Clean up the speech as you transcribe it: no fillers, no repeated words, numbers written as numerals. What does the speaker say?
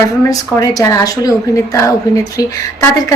Performance করে, যারা আসলে অভিনেতা অভিনেত্রী, তাদের।